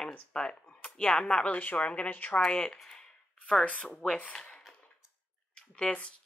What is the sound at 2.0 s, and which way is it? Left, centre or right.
Speech, left.